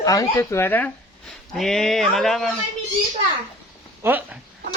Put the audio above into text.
เอาให้สวยๆนะ นี่มาแล้วมา ไม่มีพริกล่ะ เออ